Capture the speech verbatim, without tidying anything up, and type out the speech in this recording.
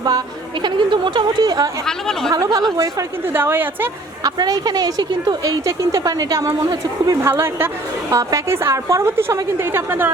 বা এখানে কিন্তু মোটামুটি আহ, ভালো ভালো ভালো ভালো ওয়েফার কিন্তু দেওয়াই আছে। আপনারা এখানে এসে কিন্তু এইটা কিনতে পারেন। এটা আমার মনে হচ্ছে খুবই ভালো একটা প্যাকেজ। আর পরবর্তী সময় কিন্তু এটা আপনাদের।